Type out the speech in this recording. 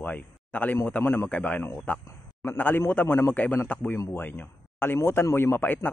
Buhay. Nakalimutan mo na magkaiba kayo ng utak. Nakalimutan mo na magkaiba ng takbo yung buhay nyo. Nakalimutan mo yung mapait na